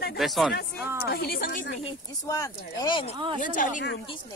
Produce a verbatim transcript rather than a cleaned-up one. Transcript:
Beson. Hili sangis nahi. This one. Eh, yun chaling room.